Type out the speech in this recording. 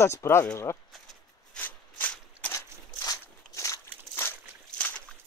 Prawie, że.